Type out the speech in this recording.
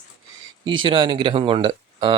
ഈശ്വരാനുഗ്രഹം കൊണ്ട്.